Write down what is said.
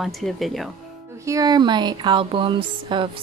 On to the video. So here are my albums of